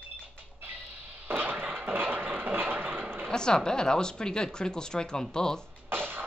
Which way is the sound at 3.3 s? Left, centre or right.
Centre.